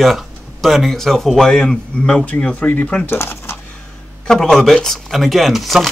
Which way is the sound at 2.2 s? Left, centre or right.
Left.